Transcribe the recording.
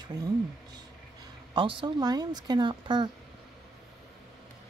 Strange. Also, lions cannot purr.